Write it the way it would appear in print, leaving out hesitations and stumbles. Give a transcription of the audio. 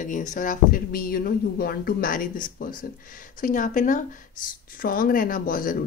Against और आप फिर भी you want to marry this person. So यहाँ पे ना स्ट्रॉन्ग रहना बहुत ज़रूरी।